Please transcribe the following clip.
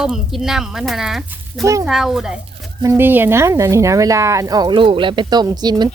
ต้มกินน้ำมันหะนะแล้วมันเศร้าได้ มันดีอันนั้นอันนี้นะเวลาอันออกลูกแล้วไปต้มกินมัน